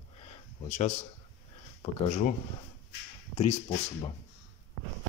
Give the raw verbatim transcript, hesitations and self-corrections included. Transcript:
Вот сейчас покажу три способа.